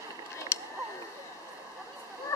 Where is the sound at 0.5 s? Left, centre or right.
Left.